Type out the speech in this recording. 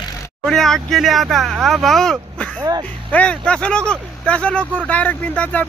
कोणी आग केली आता? हा भाऊ, ए तसं नको, तसं नको करू, डायरेक्ट बिंदास.